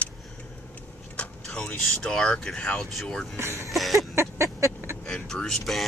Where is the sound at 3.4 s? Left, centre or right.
Right.